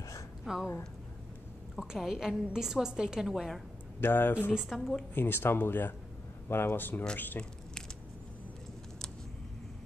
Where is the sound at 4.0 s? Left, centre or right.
Left.